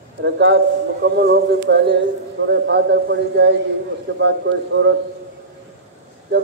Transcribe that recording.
रकात मुकम्मल होगी, पहले सूरह फातिहा पढ़ी जाएगी, उसके बाद कोई सूरत। जब।